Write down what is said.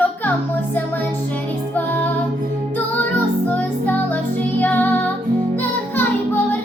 Роками все менше Різдва, дорослою стала вже я, нехай.